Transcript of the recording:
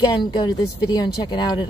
Again, go to this video and check it out. It